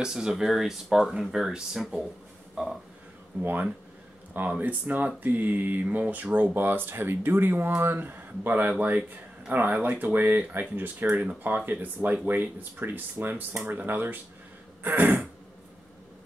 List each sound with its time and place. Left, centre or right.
0.0 s speech: centre
2.5 s a sound: centre
3.3 s speech: right
4.6 s speech: right
6.5 s speech: right
14.8 s throat clearing: right